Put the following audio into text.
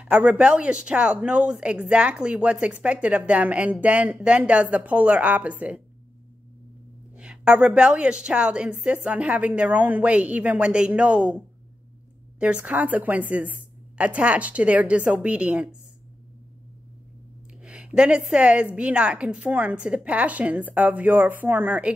A rebellious child knows exactly what's expected of them and then does the polar opposite. A rebellious child insists on having their own way even when they know there's consequences attached to their disobedience. Then it says, be not conformed to the passions of your former